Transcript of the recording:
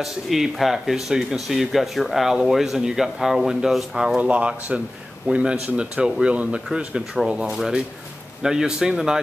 SE package, so you can see you've got your alloys and you've got power windows, power locks, and we mentioned the tilt wheel and the cruise control already. Now you've seen the nice